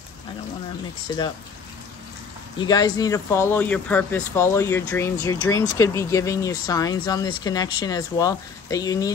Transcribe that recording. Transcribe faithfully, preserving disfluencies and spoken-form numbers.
I don't want to mix it up. You guys need to follow your purpose, follow your dreams. Your dreams could be giving you signs on this connection as well that you need.